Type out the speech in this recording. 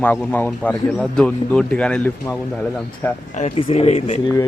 मागून मागून पार केला. दोन दोन ठिकाणी लिफ्ट मागून झालं आमच्या. आता तिसरी वेळ येते. तिसरी वेळ.